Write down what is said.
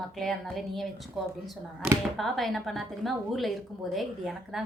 மக்களே, அதனால நீயே வச்சுக்கோ அப்படின்னு சொன்னாங்க. ஆனால் என் பாப்பா என்ன பண்ணா தெரியுமா, ஊரில் இருக்கும்போதே இது எனக்கு தான்.